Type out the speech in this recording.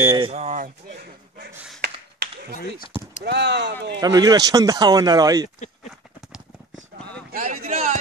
Bravo! Fammi che ci andavo una roia.